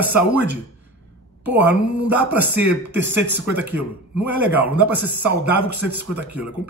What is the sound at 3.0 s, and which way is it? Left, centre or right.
Speech, right.